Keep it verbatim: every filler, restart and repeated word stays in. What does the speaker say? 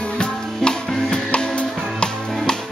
(no speech)